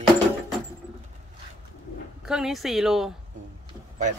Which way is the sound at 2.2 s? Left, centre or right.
Centre.